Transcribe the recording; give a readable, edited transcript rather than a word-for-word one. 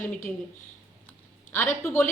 মিটিংয়ে। আর একটু বলি।